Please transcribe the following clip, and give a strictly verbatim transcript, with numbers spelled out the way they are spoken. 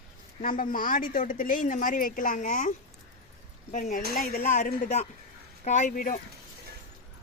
நம்ம மாடி தோட்டத்திலே இந்த மாதிரி வைக்கலாங்க. பாருங்க, எல்லாம் இதெல்லாம் அரும்பு தான், காய் விடும்.